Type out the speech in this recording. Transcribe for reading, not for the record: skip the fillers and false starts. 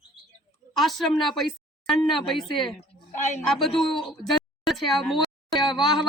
આશ્રમના પૈસા, પૈસે આ બધું છે, આ મોજ, આ વાહ.